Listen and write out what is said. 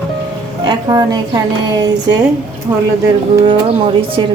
এখন এখানে এই যে হলুদের গুঁড়ো, মরিচের।